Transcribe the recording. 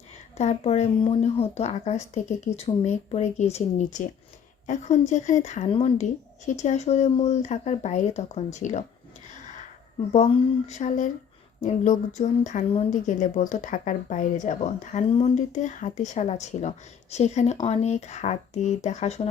তারপরে মনে হতো আকাশ থেকে কিছু মেঘ পড়ে গিয়েছে নিচে। এখন যেখানে ধানমন্ডি, সেটি আসলে মূল ঢাকার বাইরে তখন ছিল। বংশালের লোকজন ধানমন্ডি গেলে বলতো ঢাকার বাইরে যাব। ধানমন্ডিতে হাতিশালা ছিল, সেখানে অনেক হাতি দেখাশোনা।